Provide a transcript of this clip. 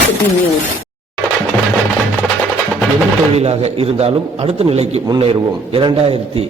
City News. எந்த தொழிலாக இருந்தாலும் அடுத்த நிலைக்கு முன்னேறுவோம். 2000.